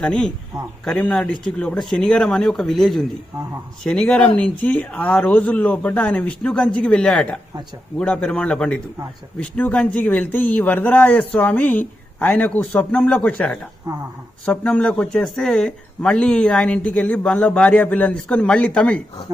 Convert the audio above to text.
అని కరీంనగర్ డిస్టిక్ లోపల శనిగరం అని ఒక విలేజ్ ఉంది. శనిగరం నుంచి ఆ రోజుల లోపల ఆయన విష్ణు కంచికి వెళ్ళాడట. గూడా పెరుమాళ్ళ పండితు విష్ణు కంచికి వెళ్తే ఈ వరదరాజ స్వామి ఆయనకు స్వప్నంలోకి వచ్చాడట. స్వప్నంలోకి వచ్చేస్తే మళ్ళీ ఆయన ఇంటికి వెళ్ళి మళ్ళీ భార్య పిల్లల్ని తీసుకొని మళ్ళీ తమిళ్.